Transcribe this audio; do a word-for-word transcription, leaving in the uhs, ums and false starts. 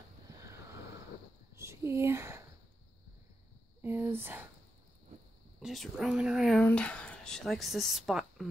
She is just roaming around. She likes this spot.